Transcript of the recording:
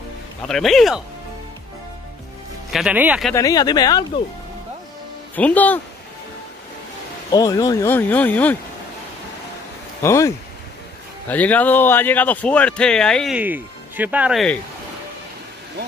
¡Madre mía! ¿Qué tenías? ¿Qué tenías? Dime algo. ¿Funda? ¡Ay, ay, ay, ay, ay! ¡Ay! Ha llegado fuerte ahí. ¡Se pare!